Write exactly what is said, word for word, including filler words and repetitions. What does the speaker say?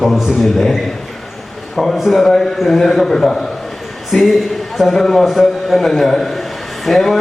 കൗൺസിലിലെ കൗൺസിലറായി തിരഞ്ഞെടുക്കപ്പെട്ട സി ചന്ദ്രൻ മാസ്റ്റർ എന്ന ഞാൻ നിയമ.